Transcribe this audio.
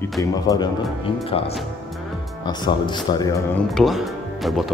E tem uma varanda em casa. A sala de estar é ampla, vai botar